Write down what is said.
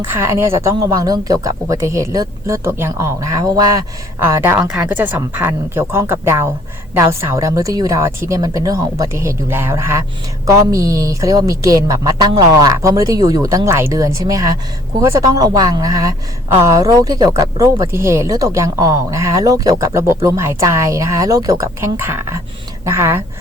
คารอันนี้จะต้องระวังเรื่องเกี่ยวกับอุบัติเหตุเลือดตกยางออกนะคะ เพราะว่า ดาวอังคารก็จะสัมพันธ์เกี่ยวข้องกับดาวเสาร์ดาวมฤตยูดาวอาทิตย์เนี่ยมันเป็นเรื่องของอุบัติเหตุอยู่แล้วนะคะ ก็มีเขาเรียกว่ามีเกณฑ์แบบมาตั้งรออ่ะเพราะมฤตยูอยู่ตั้งหลายเดือนใช่ไหมคะคุณก็จะต้องระวังนะคะ โรคที่เกี่ยวกับโรคอุบัติเหตุเลือดตกยางออกนะคะโรคเกี่ยวกับระบบลมหายใจนะคะโรคเกี่ยวกับแข้งขา นะคะ